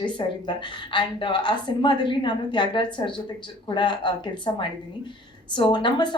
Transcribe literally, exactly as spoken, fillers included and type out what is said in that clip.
Sir ಇಂದ. And ಆ ಸಿನಿಮಾದಲ್ಲಿ ನಾನು ತ್ಯಾಗರಾಜ್ ಸರ್ ಜೊತೆ ಕೂಡ ಕೆಲಸ ಮಾಡಿದ್ದೀನಿ. ಸೊ ನಮ್ಮ.